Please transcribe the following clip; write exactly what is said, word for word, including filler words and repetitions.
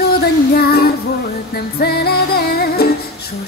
Csoda nyár volt, nem feledem.